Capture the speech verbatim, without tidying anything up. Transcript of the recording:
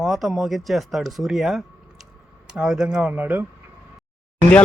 మోత మోగిచ్చేస్తాడు సూర్య, ఆ విధంగా ఉన్నాడు. ఇండియా.